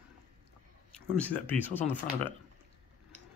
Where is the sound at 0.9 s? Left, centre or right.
Centre.